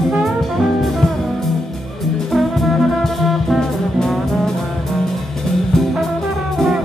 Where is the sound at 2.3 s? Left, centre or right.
Centre.